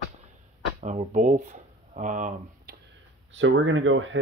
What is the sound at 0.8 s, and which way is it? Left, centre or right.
Speech, right.